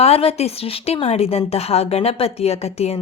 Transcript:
ಪಾರ್ವತಿ ಸೃಷ್ಟಿ ಮಾಡಿದಂತಹ ಗಣಪತಿಯ ಕಥೆಯನ್ನು.